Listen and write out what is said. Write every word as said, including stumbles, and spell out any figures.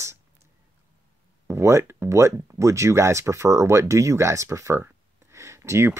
What, what would you guys prefer, or what do you guys prefer? Do you